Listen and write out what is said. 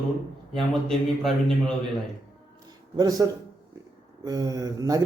करून यामध्ये मी प्रावीण्य मिळवलेलं आहे. बरं सर, नागरिक.